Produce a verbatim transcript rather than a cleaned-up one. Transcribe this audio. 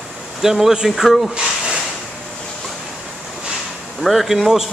Demolition crew. American Most.